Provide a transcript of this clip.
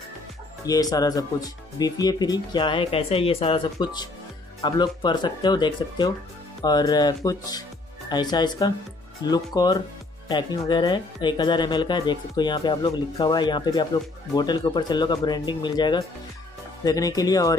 ये सारा सब कुछ BPA free क्या है, कैसे है, ये सारा सब कुछ आप लोग पढ़ सकते हो, देख सकते हो। और कुछ ऐसा इसका लुक और पैकिंग वगैरह है। 1000 ml का है, देख सकते हो। यहाँ पे आप लोग लिखा हुआ है, यहाँ पे भी आप लोग बोतल के ऊपर सेलो का ब्रांडिंग मिल जाएगा देखने के लिए। और।